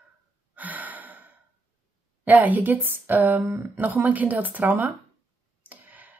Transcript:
Ja, hier geht's noch um ein Kindheitstrauma.